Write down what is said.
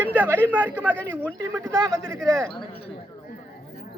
இந்த வழிமார்க்கமாக நீ ஒண்டி மட்டும் தான் வந்திருக்கிற.